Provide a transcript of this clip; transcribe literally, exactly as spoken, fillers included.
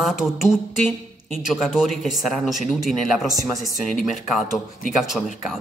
Tutti i giocatori che saranno ceduti nella prossima sessione di mercato, di calciomercato.